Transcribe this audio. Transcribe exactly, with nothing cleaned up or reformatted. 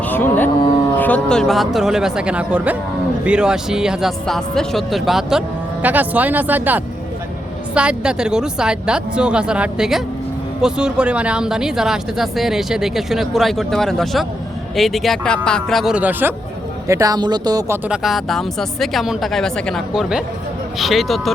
শুনলেন, সত্তর বাহাত্তর হলে বেচা কেনা করবে। বিরাশি হাজার চাচ্ছে, সত্তর বাহাত্তর। কাকা ছয় না চার দাঁত? চার দাঁতের গরু, চার দাঁত। চৌগাছার হাট থেকে প্রচুর পরিমাণে আমদানি, যারা আসতে চাচ্ছেন এসে দেখে শুনে ক্রয় করতে পারেন দর্শক। এইদিকে একটা পাকড়া গরু দর্শক, এটা মূলত কত টাকা দাম চাচ্ছে, কেমন টাকায় বেচা কেনা করবে সেই তথ্য।